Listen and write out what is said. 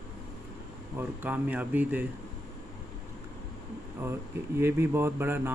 और कामयाबी दे। और ये भी बहुत बड़ा नाम।